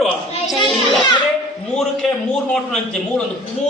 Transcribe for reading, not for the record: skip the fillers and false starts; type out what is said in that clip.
ಇಲ್ಲ. ನೋಡಿ, ಮೂರಕ್ಕೆ ಮೂರು ನೋಟ್ ಅಂತೆ, ಮೂರೊಂದು.